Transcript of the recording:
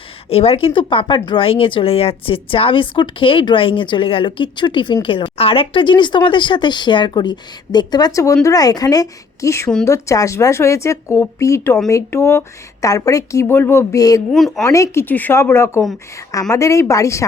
এবার কিন্তু পাপা ড্রয়িংয়ে চলে যাচ্ছে, চা বিস্কুট খেয়েই ড্রয়িংয়ে চলে গেল, কিচ্ছু টিফিন খেলো। আর একটা জিনিস তোমাদের সাথে শেয়ার করি, দেখতে পাচ্ছ বন্ধুরা এখানে কি সুন্দর চাষবাস হয়েছে, কপি, টমেটো, তারপরে কি বলবো বেগুন, অনেক কিছু সব রকম। আমাদের এই বাড়ির।